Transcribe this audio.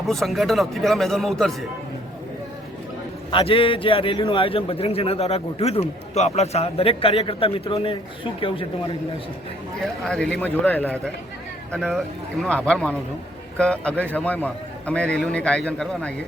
આપણું સંગઠન સૌથી પહેલાં મેદાનમાં ઉતરશે. આજે જે આ રેલીનું આયોજન બજરંગ સેના દ્વારા ગોઠવ્યું હતું, તો આપણા દરેક કાર્યકર્તા મિત્રોને શું કહેવું છે તમારું એમના વિશે? કે આ રેલીમાં જોડાયેલા હતા અને એમનો આભાર માનું છું કે આગામી સમયમાં અમે રેલીનું એક આયોજન કરવાના છીએ.